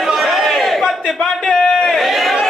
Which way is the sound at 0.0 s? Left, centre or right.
Centre.